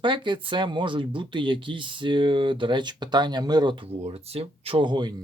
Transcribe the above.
Безпеки це можуть бути якісь, до речі, питання миротворців, чого й ні.